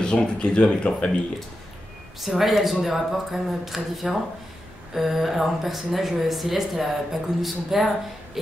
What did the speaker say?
Ont toutes les deux avec leur famille. C'est vrai, elles ont des rapports quand même très différents. Alors mon personnage, Céleste, elle n'a pas connu son père.